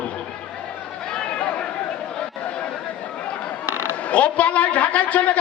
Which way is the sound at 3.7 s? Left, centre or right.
Right.